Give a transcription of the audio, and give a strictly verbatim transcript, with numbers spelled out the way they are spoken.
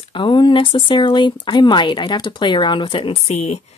own necessarily. I might. I'd have to play around with it and see.